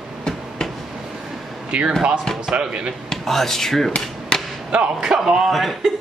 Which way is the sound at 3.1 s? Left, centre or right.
Centre.